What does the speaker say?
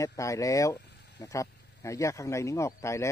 ตายแล้วนะครับหญ้าข้างในนี้งอกตายแล้ว